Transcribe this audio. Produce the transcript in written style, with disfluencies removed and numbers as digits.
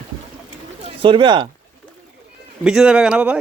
সরবিয়া ভিজে যাবে কেন বাবা?